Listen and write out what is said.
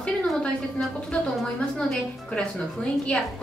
せるのも大切なことだと思いますので、クラスの雰囲気や